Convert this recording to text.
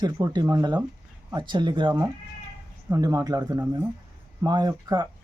తిరుపతి మండలం అచ్చల్లి గ్రామం నుండి మాట్లాడుతున్నాం మేము. మా యొక్క